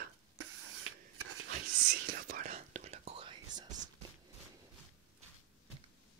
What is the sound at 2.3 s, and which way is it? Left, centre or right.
Whispering, right.